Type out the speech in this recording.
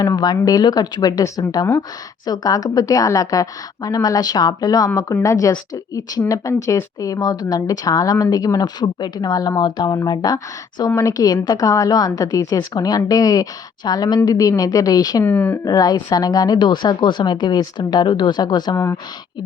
మనం వన్ డేలో ఖర్చు పెట్టేస్తుంటాము. సో కాకపోతే అలా మనం అలా షాప్లలో అమ్మకుండా జస్ట్ ఈ చిన్న పని చేస్తే ఏమవుతుందంటే చాలామందికి మనం ఫుడ్ పెట్టిన వాళ్ళం అవుతాం అనమాట. సో మనకి ఎంత కావాలో అంత తీసేసుకొని, అంటే చాలామంది దీన్ని అయితే రేషన్ రైస్ అనగానే దోశ కోసం అయితే వేస్తుంటారు. దోశ కోసం.